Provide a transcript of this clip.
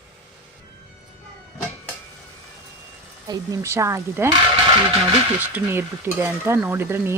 5 ನಿಮಿಷ ಆಗಿದೆ. ಈಗ ನೋಡಿ ಎಷ್ಟು ನೀರು ಬಿಟ್ಟಿದೆ ಅಂತ ನೋಡಿದರೆ. ನೀರು.